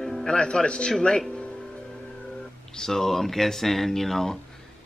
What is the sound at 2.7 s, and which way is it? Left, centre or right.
Speech, centre.